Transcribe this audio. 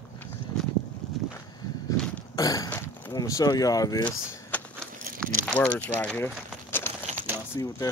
I want to show y'all these words right here. Y'all see what that